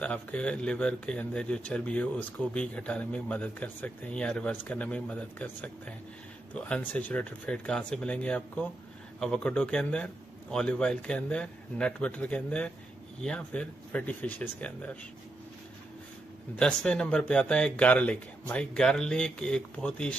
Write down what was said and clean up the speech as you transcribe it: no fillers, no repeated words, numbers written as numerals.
आपके लिवर के अंदर जो चर्बी है उसको भी घटाने में मदद कर सकते हैं या रिवर्स करने में मदद कर सकते हैं। तो अनसेचुरेटेड फैट कहाँ से मिलेंगे आपको? एवोकाडो के अंदर, ऑलिव ऑयल के अंदर, नट बटर के अंदर या फिर फैटी फिशेस के अंदर। 10वें नंबर पे आता है गार्लिक। भाई गार्लिक एक बहुत ही